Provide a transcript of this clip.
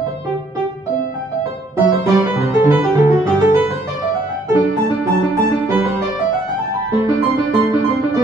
(no speech)